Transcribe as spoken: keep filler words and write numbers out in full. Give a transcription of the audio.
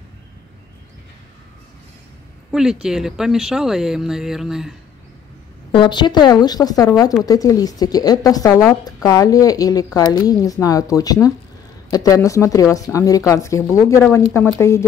Улетели. Помешала я им, наверное. Вообще-то я вышла сорвать вот эти листики. Это салат калия или кали, не знаю точно. Это я насмотрелась американских блогеров, они там это едят.